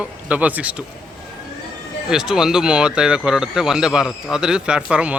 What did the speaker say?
662. ಎಷ್ಟು? 1:35ಕ್ಕೆ ಹೊರಡುತ್ತೆ ವಂದೇ ಭಾರತ್. ಆದರೆ ಇದು ಪ್ಲ್ಯಾಟ್ಫಾರ್ಮ್.